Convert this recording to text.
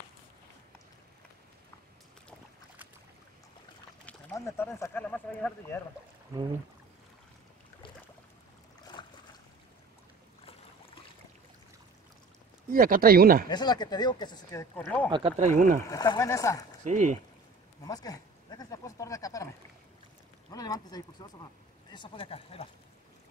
Más me tarda en sacarla, más se va a llenar de hierba. Y acá trae una. Esa es la que te digo que se corrió. Acá trae una. Está buena esa. Sí. Nomás que, déjase la cosa de acá, espérame. No le levantes ahí porque se va a zafar. Esa fue de acá, ahí va.